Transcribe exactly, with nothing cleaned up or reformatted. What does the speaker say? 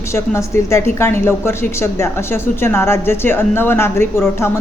शिक्षक नसतील त्या ठिकाणी लवकर शिक्षक द्या, अशा सूचना राज्याचे अन्न व नागरी पुरवठा.